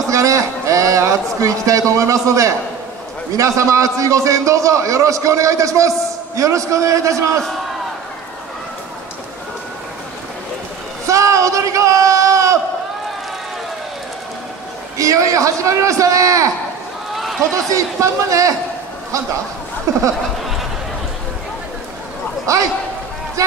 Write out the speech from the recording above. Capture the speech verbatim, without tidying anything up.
がね、えー、熱くいきたいと思いますので、皆様熱いご声援どうぞよろしくお願いいたします。よろしくお願いいたします。さあ踊り子、いよいよ始まりましたね。今年一般までパンダはい。じゃ